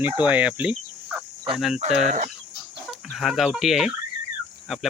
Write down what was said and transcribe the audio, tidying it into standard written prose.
निटो आहे आपली. त्यानंतर हा गावठी आहे आपल्या.